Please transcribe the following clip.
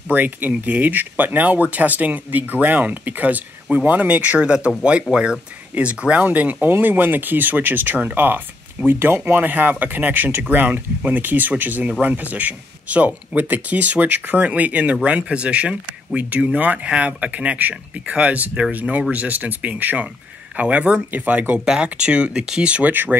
Brake engaged, but now we're testing the ground because we want to make sure that the white wire is grounding only when the key switch is turned off. We don't want to have a connection to ground when the key switch is in the run position. So with the key switch currently in the run position, we do not have a connection because there is no resistance being shown. However, if I go back to the key switch right